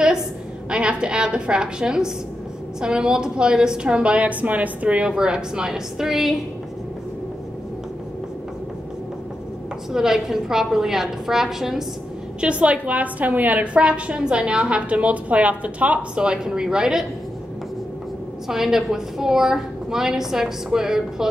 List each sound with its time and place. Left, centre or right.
0.7 s a woman's voice: centre
9.9 s a woman's voice: centre
12.4 s a woman's voice: right
16.2 s a woman's voice: centre
18.5 s a woman's voice: centre